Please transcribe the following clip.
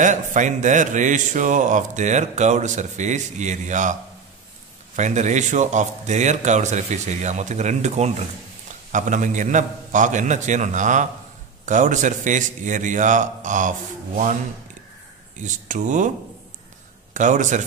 Find the ratio of their curved surface area. Find the ratio of their curved surface area. மொத்தம் இங்கே ரெண்டு cone இருக்கு. அப்போ நம்ம இங்கே என்ன செய்யணும்னா, curved surface area of one is to curved surface.